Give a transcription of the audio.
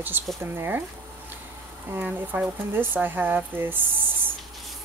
I just put them there. And if I open this, I have this.